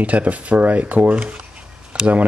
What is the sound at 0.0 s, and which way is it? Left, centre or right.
Speech, right.